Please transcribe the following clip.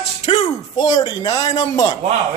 $249 a month. Wow.